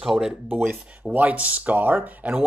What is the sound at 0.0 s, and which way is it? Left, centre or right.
Speech, centre.